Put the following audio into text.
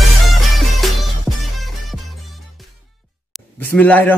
بسم اللہ۔